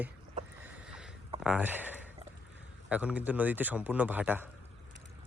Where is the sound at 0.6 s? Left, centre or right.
Centre.